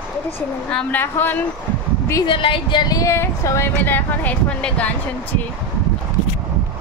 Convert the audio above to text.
আমরা এখন DJ light জ্বালিয়ে সবাই মিলে এখন হেডফোন দিয়ে গান শুনছি।